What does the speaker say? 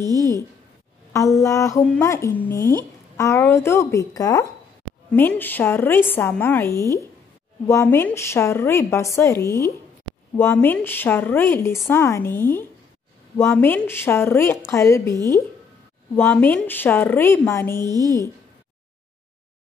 Allahumma inni a'udhu bika min sharri sam'i wa min sharri basari wa min sharri lisani wa min sharri qalbi wa min sharri mani.